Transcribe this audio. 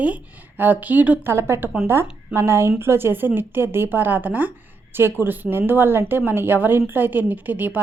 కీడు తలపెట్టకుండా మన ఇంట్లో చేసే నిత్య దీపారాధన చేకూరుస్తుంది. ఎందువల్లంటే మన ఎవరింట్లో అయితే నిత్య.